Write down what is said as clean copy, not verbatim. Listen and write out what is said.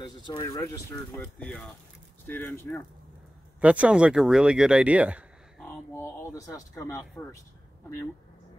It's already registered with the state engineer. That sounds like a really good idea. Well, all this has to come out first. I mean,